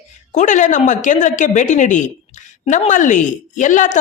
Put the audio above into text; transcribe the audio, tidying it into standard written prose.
ಕೂಡಲೇ ನಮ್ಮ ಕೇಂದ್ರಕ್ಕೆ ಭೇಟಿ ನೀಡಿ. ನಮ್ಮಲ್ಲಿ ಎಲ್ಲ.